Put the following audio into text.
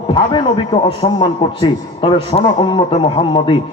ভাবে নবীকে অসম্মান করছি। তবে শোনো উম্মতে মুহাম্মদী,